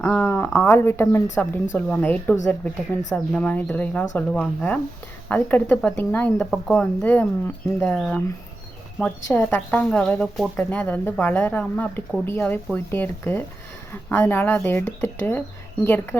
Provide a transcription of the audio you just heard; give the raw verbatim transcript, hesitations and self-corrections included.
All vitamins அப்படின்னு சொல்லுவாங்க, A to Z vitamins அந்த மாதிரிலாம் சொல்லுவாங்க. அதுக்கடுத்து பார்த்திங்கன்னா இந்த பக்கம் வந்து இந்த மொச்சை தட்டாங்காவை ஏதோ போட்டிருந்தேன். அது வந்து வளராமல் அப்படி கொடியாகவே போயிட்டே இருக்குது. அதனால் அதை எடுத்துட்டு இங்கே இருக்கிற.